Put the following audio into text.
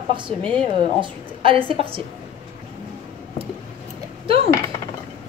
Parsemer ensuite. Allez, c'est parti. Donc,